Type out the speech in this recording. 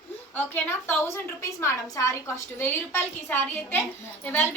ఓకేనా? 1000 rupees madam sari cost. 1000 రూపాయలకి ఈ శారీ అయితే అవైలబుల్.